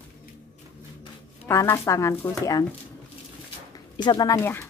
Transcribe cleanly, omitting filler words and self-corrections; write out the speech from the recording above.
Panas tanganku sih an. Bisa tenan ya.